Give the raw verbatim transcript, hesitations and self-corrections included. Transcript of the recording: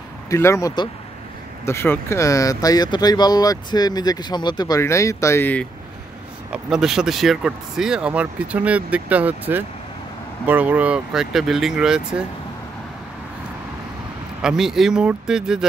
Tiller মতো। দর্শক, তাই এতটাই ভালো লাগছে নিজেকে সামলাতে পারি নাই, তাই আপনাদের সাথে শেয়ার করতেছি। আমার পিছনের দিকটা হচ্ছে বড় বড় কয়েকটা বিল্ডিং রয়েছে। আমি এই মুহূর্তে যে